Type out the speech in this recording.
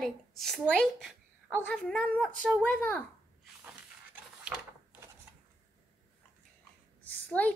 Sleep? I'll have none whatsoever. Sleep.